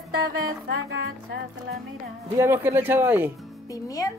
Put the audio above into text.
Esta vez agachas la mirada. Díganos qué le he echado ahí. Pimienta.